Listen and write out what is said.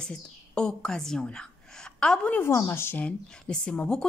Cette occasion-là. Abonnez-vous à ma chaîne, laissez-moi beaucoup.